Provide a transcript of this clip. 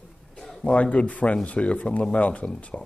My good friends here from the mountaintop.